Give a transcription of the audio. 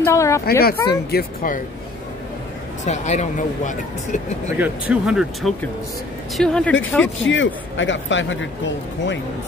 Off gift card? I got some gift card to I don't know what. I got 200 tokens. 200 tokens. Look at you. I got 500 gold coins.